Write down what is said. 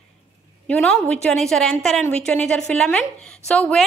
You know which one is your anther and which one is your filament. So when